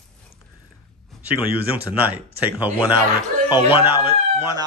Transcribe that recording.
She gonna use them tonight, taking her 1 hour, her 1 hour, 1 hour.